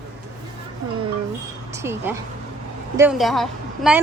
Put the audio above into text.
ठीक आहे, देऊन द्या. हा नाही.